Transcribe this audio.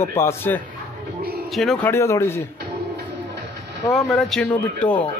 पास से चीनू खड़ी हो थोड़ी सी। ओ मेरा चीनू बिट्टो।